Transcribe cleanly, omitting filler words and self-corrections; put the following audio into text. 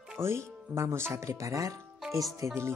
Hoy vamos a preparar este delicioso.